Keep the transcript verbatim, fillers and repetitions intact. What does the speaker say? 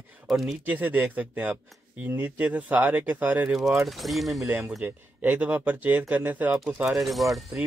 और नीचे से देख सकते हैं आप, नीचे से सारे के सारे रिवार्ड फ्री में मिले हैं मुझे। एक दफ़ा परचेज करने से आपको सारे रिवार्ड फ्री।